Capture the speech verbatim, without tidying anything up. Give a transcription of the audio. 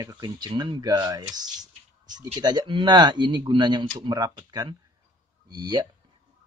Kekencengan guys. Sedikit aja. Nah, ini gunanya untuk merapatkan. Iya.